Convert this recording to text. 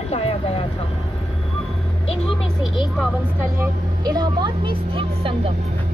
लाया गया था। इन्हीं में से एक पावन स्थल है इलाहाबाद में स्थित संगम।